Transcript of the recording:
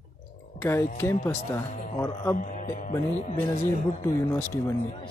का एक कैंपस था और अब बेनज़ीर भुट्टो यूनिवर्सिटी बन गई।